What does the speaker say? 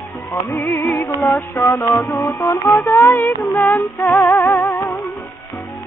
Amíg lassan az úton hazáig mentem.